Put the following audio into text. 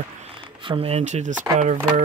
from Into the Spider-Verse.